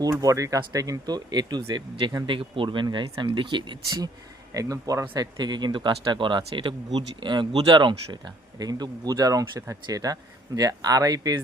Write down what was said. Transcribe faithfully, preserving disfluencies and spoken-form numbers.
ফুল বডির কাজটা কিন্তু এ টু জেড, যেখান থেকে পরবেন গাইস আমি দেখিয়ে দিচ্ছি, একদম পরার সাইড থেকে কিন্তু কাজটা করা আছে। এটা গুজ গুজার অংশ, এটা এটা কিন্তু গুজার অংশে থাকছে। এটা যে আড়াই পেজ।